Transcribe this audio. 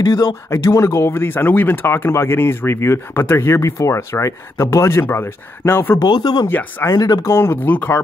Do though, I do want to go over these. I know we've been talking about getting these reviewed, but they're here before us, right? The Bludgeon Brothers. Now, for both of them, yes, I ended up going with Luke Harper.